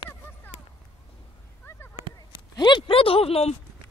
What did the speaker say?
Hneď pred hovnom.